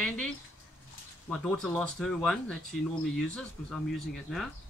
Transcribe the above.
Handy. My daughter lost her one that she normally uses because I'm using it now.